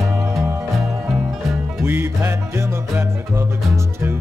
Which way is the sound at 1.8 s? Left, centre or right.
Right.